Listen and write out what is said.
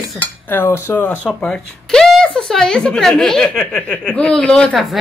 É a sua parte. Que isso? Só isso pra mim? Gulô, tá vendo?